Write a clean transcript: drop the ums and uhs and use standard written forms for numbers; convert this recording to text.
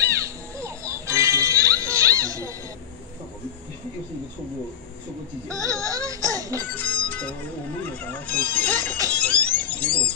秋天，那我们又是一个错过季节的。我们有把它收集，结果。